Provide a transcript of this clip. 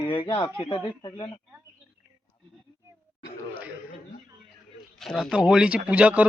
तर आता होळीची पूजा करून.